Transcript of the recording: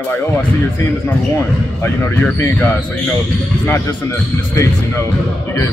Like, oh, I see your team is number one. Like, you know, the European guys. So, you know, it's not just in the States, you know, you get